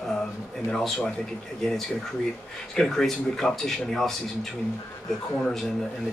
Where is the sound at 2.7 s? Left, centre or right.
Centre.